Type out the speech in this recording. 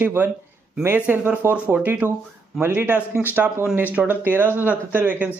Mess helper 442, multitasking staff 19, total 1377 vacancy.